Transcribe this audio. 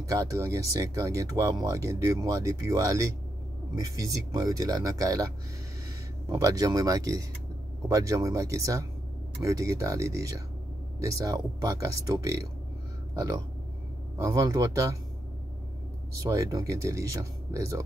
4 an, gen 5 an, gen 3 mwa, gen 2 mwa depi yo ale. Men fizikman yo te la nan kay la. Men ou pa t janm remake, ou pa t janm remake sa, men yo te gentan ale deja. Lè sa a, ou pa ka stope yo. Alò, anvan l twò ta, soyez donc intelligents, les hommes.